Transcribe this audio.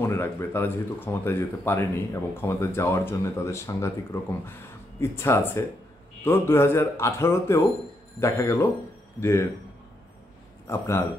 মনে রাখবে, তারা যেহেতু ক্ষমতায় যেতে পারেনি এবং ক্ষমতায় যাওয়ার জন্য তাদের সাংঘাতিক রকম ইচ্ছা আছে। তো 2018-তেও দেখা গেল যে আপনার